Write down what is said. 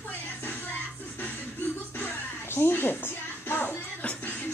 Change it. Oh.